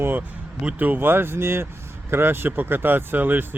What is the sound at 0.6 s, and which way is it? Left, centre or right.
Speech, right.